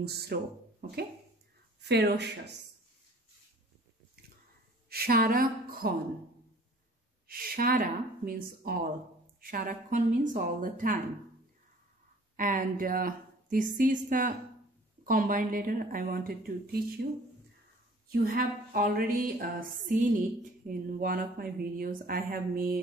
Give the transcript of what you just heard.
Hingsro. Okay, ferocious. Sharakhon. Shara means all. Sharakhon means all the time. And this is the combined letter I wanted to teach you. You have already seen it in one of my videos. I have